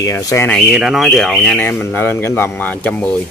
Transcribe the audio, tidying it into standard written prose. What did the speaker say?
Xe này như đã nói từ đầu nha anh em, mình lên cái tầm 110.